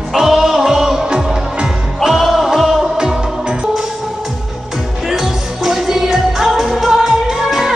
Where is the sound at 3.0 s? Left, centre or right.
Centre.